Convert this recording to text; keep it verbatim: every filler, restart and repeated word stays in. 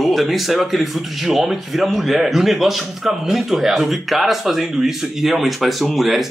Também saiu aquele filtro de homem que vira mulher. E o negócio, tipo, fica muito real. Eu vi caras fazendo isso e realmente pareciam mulheres.